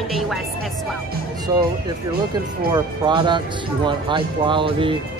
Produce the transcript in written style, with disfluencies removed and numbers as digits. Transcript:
In the US as well. So if you're looking for products, you want high quality,